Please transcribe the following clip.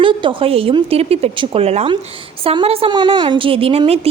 தொகையையும் திருப்பி பெற்றுக்கொள்ளலாம். சமரசமான அன்றைய தினமே.